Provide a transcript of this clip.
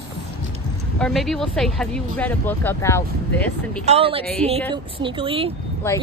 Or maybe we'll say, have you read a book about this? And be kind of vague. Sneakily? Like,